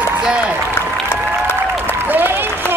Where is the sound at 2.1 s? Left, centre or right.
Right.